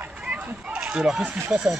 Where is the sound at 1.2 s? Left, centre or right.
Right.